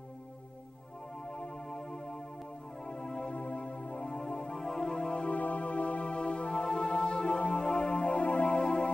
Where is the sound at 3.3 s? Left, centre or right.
Left.